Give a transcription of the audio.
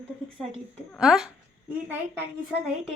ಅಂತ ಫಿಕ್ಸ್ ಆಗಿತ್ತು. ಆ? ಈ ನೈಟ್ ನಾನು ಈ ಸಲ ನೈಟ್.